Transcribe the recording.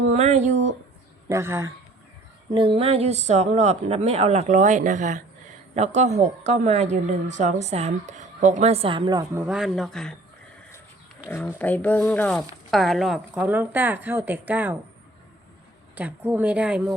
มาอยู่นะคะ หนึ่งมาอยู่สองรอบนะไม่เอาหลักร้อยนะคะ แล้วก็หกก็มาอยู่หนึ่งสองสามหกมาสามรอบหมู่บ้านเนาะค่ะ เอาไปเบิ้งรอบของน้องต้าเข้าแต่เก้า จับคู่ไม่ได้เมื่อ